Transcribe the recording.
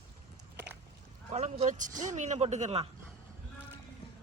குழம்பு வச்சுட்டு மீனை போட்டுக்கிடலாம்.